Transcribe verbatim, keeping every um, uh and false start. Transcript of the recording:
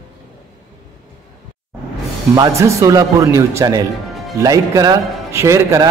माझं Solapur news channel like करा, share करा.